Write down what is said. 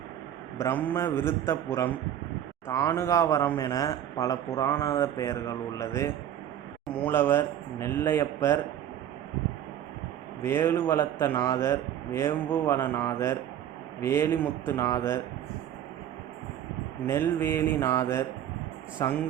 பிரம்ம விருத்தபுரம், தானுகாவரம் என பல புராண பெயர்கள் உள்ளது. மூலவர் நெல்லையப்பர், வேலுவளத்தநாதர், வேம்புவளநாதர், வேலிமுத்துநாதர், நெல்வேலிநாதர், சங்க.